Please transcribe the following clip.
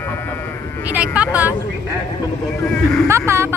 এই দেখ পাপা, পাপা।